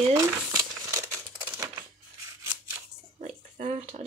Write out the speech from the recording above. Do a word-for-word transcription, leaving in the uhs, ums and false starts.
Like that. I'll